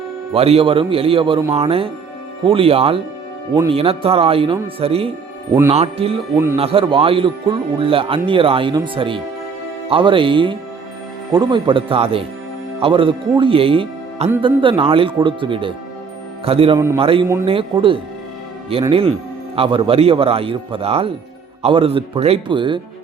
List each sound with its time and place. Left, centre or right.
0.3 s speech: centre